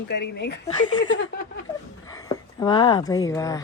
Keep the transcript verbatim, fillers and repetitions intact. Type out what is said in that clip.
કરી નાખ્યું. વાહ ભાઈ વાહ.